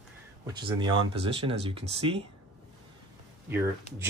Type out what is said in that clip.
which is in the on position, as you can see. Your